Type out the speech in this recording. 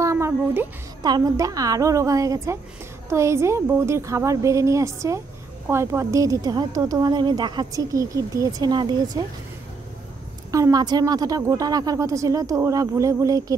আমার বৌদি, তার মধ্যে আরও রোগা হয়ে গেছে। তো এই যে বৌদির খাবার বেড়ে নিয়ে আসছে, কয় পদ দিয়ে দিতে হয়। তো তোমাদের আমি দেখাচ্ছি কি কি দিয়েছে না দিয়েছে। আর মাছের মাথাটা গোটা রাখার কথা ছিল, তো ওরা ভুলে ভুলে কেটে।